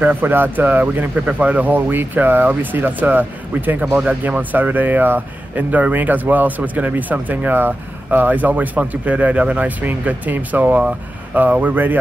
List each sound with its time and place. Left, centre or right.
0.0 s speech: right